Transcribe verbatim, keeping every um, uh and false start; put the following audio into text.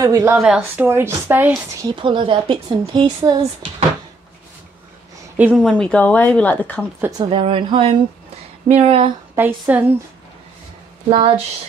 We love our storage space to keep all of our bits and pieces. Even when we go away, we like the comforts of our own home. Mirror, basin, large.